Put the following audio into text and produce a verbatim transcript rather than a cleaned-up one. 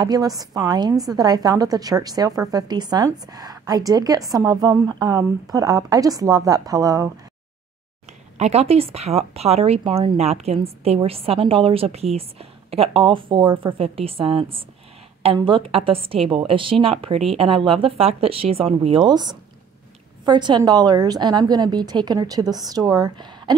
Fabulous finds that I found at the church sale for fifty cents. I did get some of them um, put up. I just love that pillow. I got these Pottery Barn napkins. They were seven dollars a piece. I got all four for fifty cents. And look at this table. Is she not pretty? And I love the fact that she's on wheels for ten dollars. And I'm gonna be taking her to the store. And